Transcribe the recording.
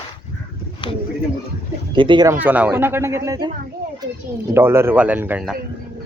किती ग्राम सोना होईल? कोणाकडनं घेतलंय ते? डॉलरवाल्यांकडनं.